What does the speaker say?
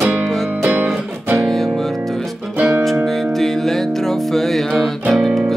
Ti pa to in noben je mrtev, jaz pa nočem biti le trofeja, da bi.